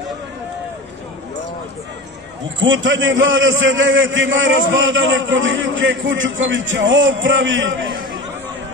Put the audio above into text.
U kutanju 29. maj razbadanje kod Ivke Kučukovića, on pravi.